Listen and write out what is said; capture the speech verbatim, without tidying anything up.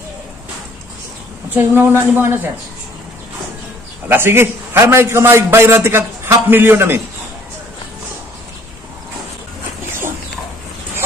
Unsa yung una ni mga na, sir? Ala sige, hay may kamay bayran ti kag half million na ni.